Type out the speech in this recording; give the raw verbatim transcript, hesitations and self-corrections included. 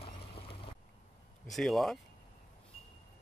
Is he alive?